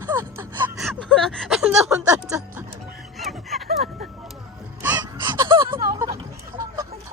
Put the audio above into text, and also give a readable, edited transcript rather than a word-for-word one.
뭐야, 핸드폰 떨어졌다.